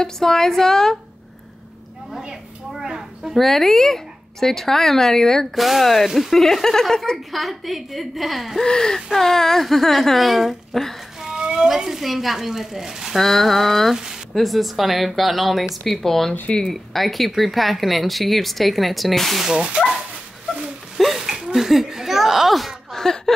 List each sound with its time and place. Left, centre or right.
0.0 s a woman's voice: centre
3.3 s speech: centre
8.6 s a woman's voice: centre
11.2 s speech: centre
13.2 s speech: centre
19.4 s speech: centre
21.0 s a sound: centre